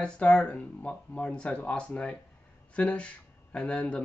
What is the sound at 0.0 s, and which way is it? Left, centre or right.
Speech, centre.